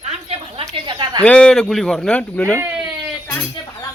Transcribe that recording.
এ গুলি ঘর না টুকলো না।